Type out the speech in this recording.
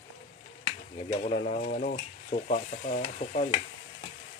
Lagyan ko na ng ano, suka saka asukal.